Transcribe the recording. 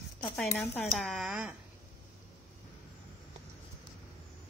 ต่อไปน้ำปลาร้า